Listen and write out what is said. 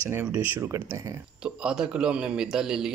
चलिए वीडियो शुरू करते हैं। तो आधा किलो हमने मैदा ले लिया।